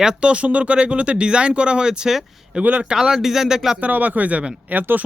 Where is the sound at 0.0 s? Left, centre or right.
Centre.